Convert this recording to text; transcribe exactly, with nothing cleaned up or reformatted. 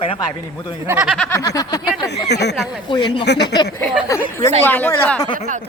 ไปน้ำปลายไปนี่หมูตัวนี้ทั้งหมด เยี่ยมหลังหลัง กูเห็นหมอง กูยังกินด้วยล่ะ เดี๋ยวเขา